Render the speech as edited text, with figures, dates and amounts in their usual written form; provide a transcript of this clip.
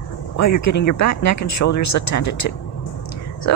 while you're getting your back, neck, and shoulders attended to. So